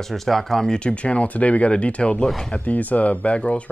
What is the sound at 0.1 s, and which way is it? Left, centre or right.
Speech, centre.